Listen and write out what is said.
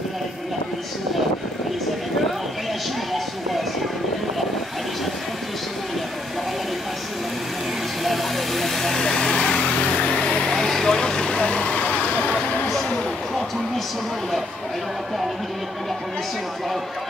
La première position, les hommes vont réagir sur ces premiers tours à déjà 30 secondes. Derrière les passés, 38 secondes. Et on repart la de la première position.